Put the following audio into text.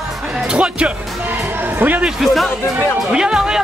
3 cœurs. Regardez, je fais ça. Regardez, regardez.